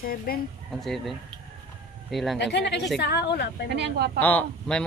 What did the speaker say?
7. 17. Di lang. Daghan na kay sa haon na. Kani ang gwapa. Oh, may.